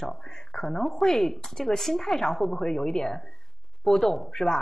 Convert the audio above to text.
可能会这个心态上会不会有一点波动，是吧？